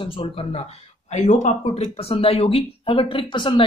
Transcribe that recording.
Solve करना। I hope आपको trick पसंद आई होगी। अगर ट्रिक पसंद आई।